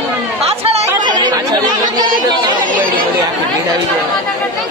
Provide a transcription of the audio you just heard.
પાછળ. પાછળ. આખી ભીડ આવી જાય.